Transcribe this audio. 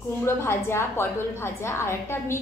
কুমড়ো ভাজা, পটল ভাজা আর একটা।